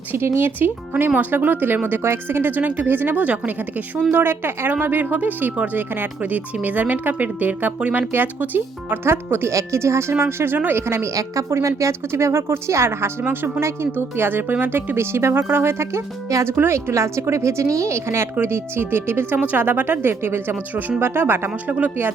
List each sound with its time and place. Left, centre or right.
0.3 s speech: right
4.1 s speech: right
7.8 s speech: centre
8.1 s speech: right
9.5 s a woman's voice: right
11.1 s a woman's voice: right